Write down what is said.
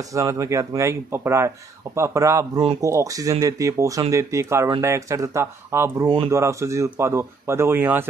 संरचना की अपरा है। अपरा भ्रूण को ऑक्सीजन देती है, पोषण देती है, कार्बन डाइऑक्साइड तथा भ्रूण द्वारा अवशोषित उत्पादों को यहाँ से।